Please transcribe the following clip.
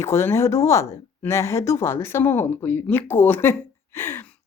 Ніколи не гидували самогонкою. Ніколи.